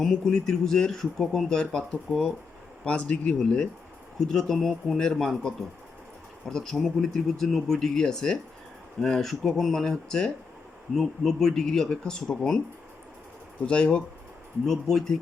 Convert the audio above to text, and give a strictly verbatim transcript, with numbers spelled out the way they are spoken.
সমকোণী ত্রিভুজের সূক্ষ্মকোণ দ্বয়ের পার্থক্য পাঁচ ডিগ্রি হলে ক্ষুদ্রতম কোণের মান কত? অর্থাৎ সমকোণী ত্রিভুজ যে নব্বই ডিগ্রি আছে, সূক্ষ্মকোণ মানে হচ্ছে নব্বই ডিগ্রি অপেক্ষা ছোটো কোণ। তো যাই হোক, নব্বই থেকে।